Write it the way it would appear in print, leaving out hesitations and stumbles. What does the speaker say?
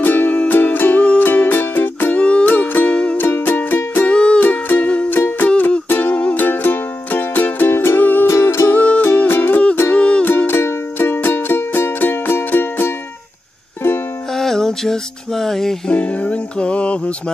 I'll just lie here and close my